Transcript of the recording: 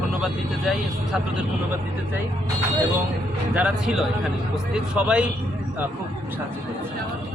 ধন্যবাদ দিতে চাই, ছাত্রদের ধন্যবাদ দিতে চাই এবং যারা ছিল এখানে উপস্থিত সবাই খুব সাহায্য করেছে।